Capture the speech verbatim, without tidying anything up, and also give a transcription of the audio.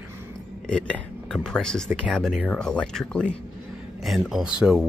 It compresses the cabin air electrically and also